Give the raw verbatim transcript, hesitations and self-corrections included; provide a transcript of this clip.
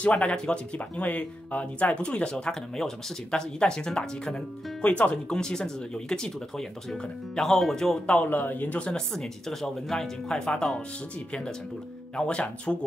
希望大家提高警惕吧，因为呃你在不注意的时候，它可能没有什么事情，但是一旦形成打击，可能会造成你工期甚至有一个季度的拖延都是有可能。然后我就到了研究生的四年级，这个时候文章已经快发到十几篇的程度了，然后我想出国。